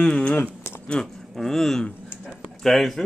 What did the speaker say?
Thank you.